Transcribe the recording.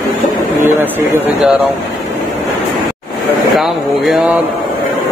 ये मैं सीढ़ियों से जा रहा हूँ। काम हो गया।